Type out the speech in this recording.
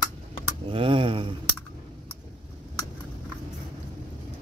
Wow.